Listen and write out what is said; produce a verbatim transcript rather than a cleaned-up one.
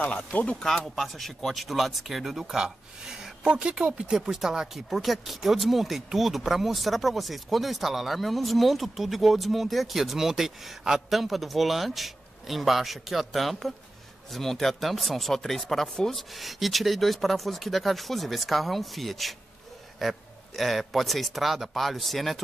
Lá, todo carro passa chicote do lado esquerdo do carro. Por que que eu optei por instalar aqui? Porque aqui eu desmontei tudo pra mostrar pra vocês. Quando eu instalar alarme, eu não desmonto tudo igual eu desmontei aqui. Eu desmontei a tampa do volante, embaixo aqui, ó, a tampa. Desmontei a tampa, são só três parafusos. E tirei dois parafusos aqui da caixa de fusível. Esse carro é um Fiat. É, é, pode ser Strada, Palio, Siena, é tudo.